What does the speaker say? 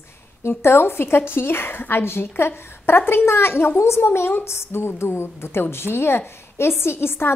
Então, fica aqui a dica para treinar em alguns momentos do teu dia esse estado.